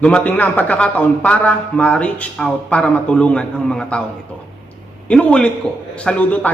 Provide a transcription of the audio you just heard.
Dumating na ang pagkakataon para ma-reach out, para matulungan ang mga taong ito. Inuulit ko, saludo tayo.